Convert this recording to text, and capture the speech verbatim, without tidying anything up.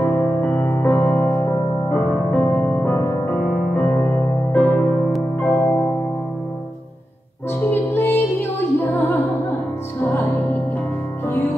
脱离了一切。